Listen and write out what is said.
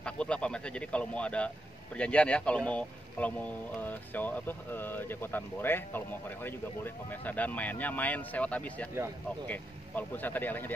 Takut lah pemirsa. Jadi kalau mau ada perjanjian ya, kalau mau sewa tuh jekotan boleh, kalau mau hore-hore juga boleh pemirsa. Dan mainnya main sewot habis ya. Ya. Oke. Walaupun saya tadi alihnya di